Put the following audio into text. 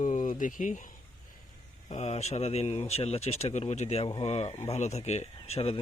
দেখি সারাদিন ইনশাল্লাহ চেষ্টা করব, যদি আবহাওয়া ভালো থাকে সারাদিন।